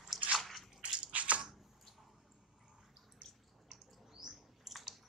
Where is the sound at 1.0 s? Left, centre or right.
Right.